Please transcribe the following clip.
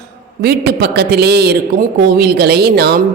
வீட்டு பக்கத்திலே இருக்கும் கோவில்களை நாம்